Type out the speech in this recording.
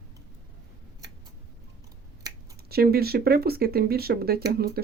Чим більші припуски, тим більше буде тягнути.